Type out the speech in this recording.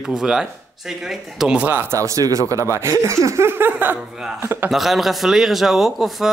Proeverij? Zeker weten. Domme vraag trouwens, stuur ik eens ook daarbij. Domme vraag. Nou, ga je nog even leren zo ook? Of?